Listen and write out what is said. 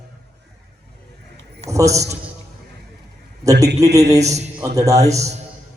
First, the dignitaries on the dais.